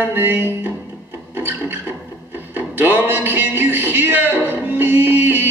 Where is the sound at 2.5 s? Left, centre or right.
Right.